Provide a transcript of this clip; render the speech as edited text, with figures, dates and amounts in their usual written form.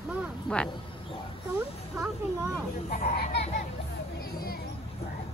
Mom. What? Someone's popping off.